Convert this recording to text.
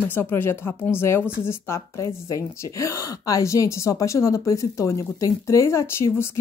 Começar o projeto Rapunzel, você está presente. Ai, gente, sou apaixonada por esse tônico. Tem 3 ativos que